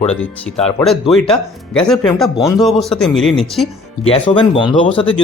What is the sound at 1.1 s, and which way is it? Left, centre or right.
Speech, centre.